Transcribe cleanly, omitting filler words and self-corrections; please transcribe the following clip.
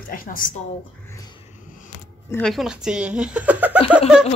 Echt naar stal. Het ruikt gewoon naar thee.